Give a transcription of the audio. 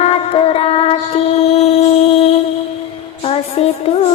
राती असे तू.